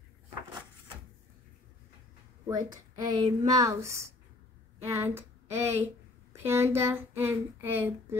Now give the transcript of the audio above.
With a mouse and a panda and a.